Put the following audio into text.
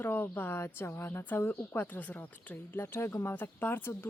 Wątroba, działa na cały układ rozrodczy i dlaczego ma tak bardzo